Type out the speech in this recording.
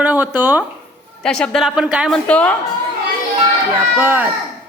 होतो त्या शब्दाला आपण काय म्हणतो? क्रियापद.